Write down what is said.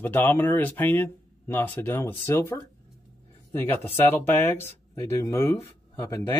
Speedometer is painted, nicely done with silver. Then you got the saddlebags. They do move up and down.